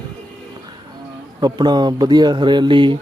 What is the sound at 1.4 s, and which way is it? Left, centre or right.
Speech, centre.